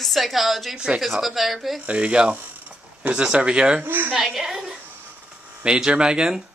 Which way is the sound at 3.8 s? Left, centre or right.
Right.